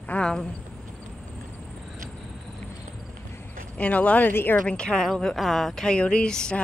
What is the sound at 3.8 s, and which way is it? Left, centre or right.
Speech, left.